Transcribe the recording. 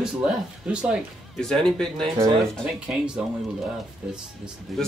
Who's left? Who's like? Is there any big names left? I think Kane's the only left. That's the big. There's